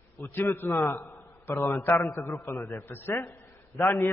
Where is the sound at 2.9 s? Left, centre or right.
Left.